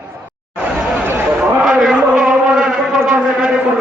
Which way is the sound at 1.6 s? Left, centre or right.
Centre.